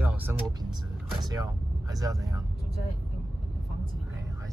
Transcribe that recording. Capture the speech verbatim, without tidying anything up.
要有生活品质，还是要还是要怎样？住在房子里。哎，还。